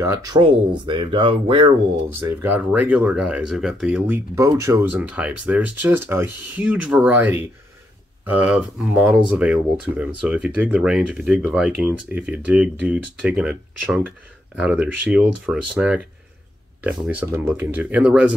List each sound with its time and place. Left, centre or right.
0.0 s speech: centre
0.4 s speech: centre
2.1 s speech: centre